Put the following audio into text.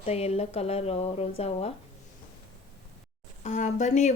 Yellow colour Rosa ಹೂವು. ಬನ್ನಿ.